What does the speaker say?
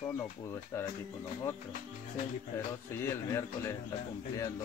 No pudo estar aquí con nosotros, Sí. Pero sí, el miércoles está cumpliendo.